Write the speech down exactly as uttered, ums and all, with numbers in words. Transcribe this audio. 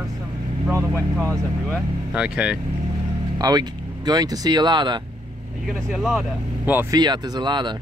Some rather wet cars everywhere. Okay. Are we going to see a Lada? Are you going to see a Lada? Well, Fiat is a Lada.